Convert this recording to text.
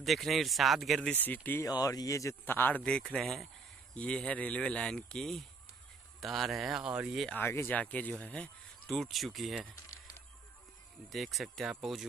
देख रहे हैं इरशादगढ़ सिटी, और ये जो तार देख रहे हैं ये है रेलवे लाइन की तार है, और ये आगे जाके जो है टूट चुकी है। देख सकते हैं आप वो जो।